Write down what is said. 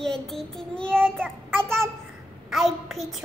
I.